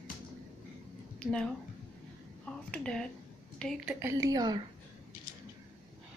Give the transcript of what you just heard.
Now after that, take the LDR.